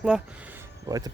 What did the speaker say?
Давайте.